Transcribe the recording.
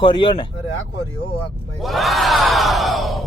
રહ્યો ને? અરે આખો રહ્યો ભાઈ.